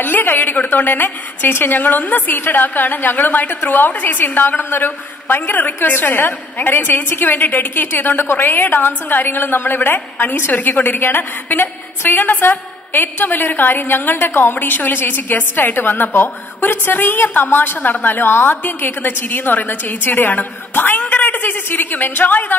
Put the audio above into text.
വലിയ കൈയടി കൊടുത്തോണ്ട് തന്നെ ചേച്ചിയെ ഞങ്ങളൊന്ന് സീറ്റഡ് ആക്കുകയാണ്. ഞങ്ങളുമായിട്ട് ത്രൂ ഔട്ട് ചേച്ചി ഉണ്ടാകണം എന്നൊരു ഭയങ്കര റിക്വസ്റ്റ് ഉണ്ട്. കാര്യം ചേച്ചിക്ക് വേണ്ടി ഡെഡിക്കേറ്റ് ചെയ്തുകൊണ്ട് കുറെ ഡാൻസും കാര്യങ്ങളും നമ്മളിവിടെ അണിയിച്ചൊരുക്കിക്കൊണ്ടിരിക്കുകയാണ്. പിന്നെ ശ്രീകണ്ഠ സാർ, ഏറ്റവും വലിയൊരു കാര്യം, ഞങ്ങളുടെ കോമഡി ഷോയിൽ ചേച്ചി ഗസ്റ്റ് ആയിട്ട് വന്നപ്പോ ഒരു ചെറിയ തമാശ നടന്നാലും ആദ്യം കേൾക്കുന്ന ചിരി എന്ന് പറയുന്നത് ചേച്ചിയുടെയാണ്. ഭയങ്കരമായിട്ട് ചേച്ചി ചിരിക്കും, എൻജോയ് ചെയ്താണ്.